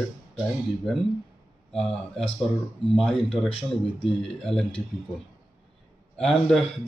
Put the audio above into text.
Time given as per my interaction with the L&T people. And